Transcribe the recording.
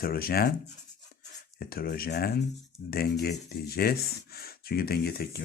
Heterojen denge diyeceğiz. Çünkü denge tepkime.